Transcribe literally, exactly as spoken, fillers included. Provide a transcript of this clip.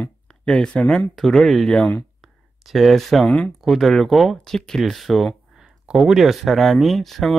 여기서는 두를 영, 재성, 구들고 지킬 수. 고구려 사람이 성을